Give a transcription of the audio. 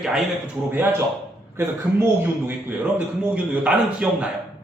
IMF 졸업해야죠. 그래서 금모으기 운동 했고요. 여러분들 금모으기 운동 이거 나는 기억나요.